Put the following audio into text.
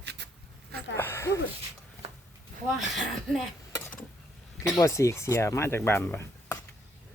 แล้วก็อยู่พุ่น ว่าแน่ คือบ่สีกเสียมาจากบ้านวะ